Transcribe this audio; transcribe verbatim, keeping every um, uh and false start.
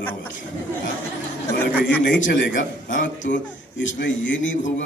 होगा। और अगर ये नहीं चलेगा, हाँ, तो इसमें ये नहीं होगा।